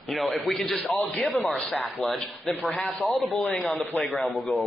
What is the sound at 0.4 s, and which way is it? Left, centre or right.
A man's voice, centre.